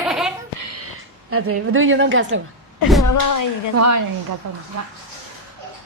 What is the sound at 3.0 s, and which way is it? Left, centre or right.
Speech, left.